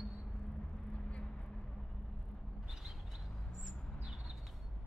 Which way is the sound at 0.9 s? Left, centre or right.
Left.